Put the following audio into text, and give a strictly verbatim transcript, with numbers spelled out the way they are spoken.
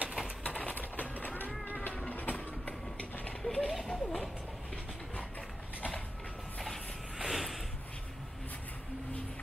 ここに行くの？